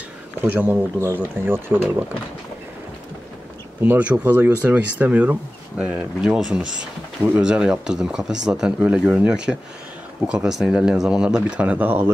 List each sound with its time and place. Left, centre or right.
0.4 s speech: right
3.8 s speech: right